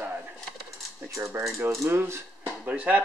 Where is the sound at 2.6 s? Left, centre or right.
Centre.